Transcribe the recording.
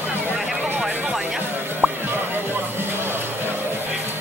햄버거가 햄버거 아니냐?